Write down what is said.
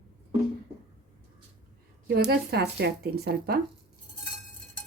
ಇವಾಗ ಸಾಸಿವೆ ಹಾಕ್ತೀನಿ ಸ್ವಲ್ಪ.